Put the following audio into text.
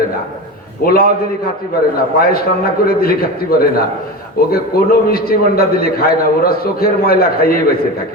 না, পোলাও দিলে খাতে পারে না, পায়েস রান্না করে দিলে খাতে পারে না, ওকে কোনো মিষ্টি মন্ডা দিলে খায় না, ওরা চোখের ময়লা খাইয়ে বেঁচে থাকে।